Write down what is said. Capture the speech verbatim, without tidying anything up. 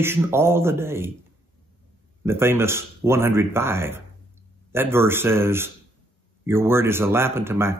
All the day. The famous one hundred five, that verse says, "Your word is a lamp unto my